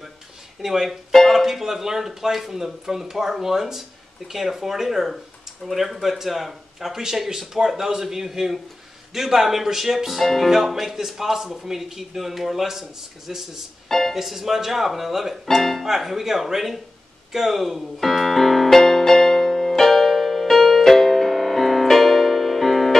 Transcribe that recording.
But anyway, a lot of people have learned to play from the part ones that can't afford it or whatever. But I appreciate your support. Those of you who do buy memberships, you help make this possible for me to keep doing more lessons, because this is my job and I love it. All right, here we go. Ready? Go.